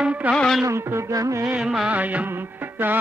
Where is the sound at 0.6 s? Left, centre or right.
Right.